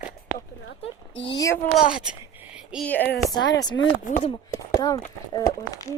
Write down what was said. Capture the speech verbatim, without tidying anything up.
Оператор. І Влад. І е, зараз ми будемо там е, от.